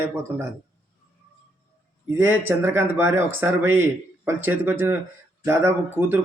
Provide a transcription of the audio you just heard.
అయిపోతుండదు. ఇదే చంద్రకాంత్ భార్య ఒకసారి పోయి వాళ్ళ చేతికి వచ్చిన దాదాపు కూతురు.